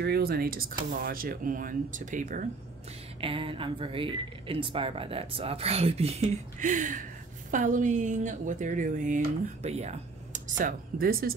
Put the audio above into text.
And they just collage it on to paper, and I'm very inspired by that, so I'll probably be following what they're doing. But yeah, so this is